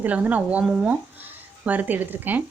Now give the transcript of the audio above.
இதில் வந்து நான் ஓமமும் வறுத்து எடுத்திருக்கேன்.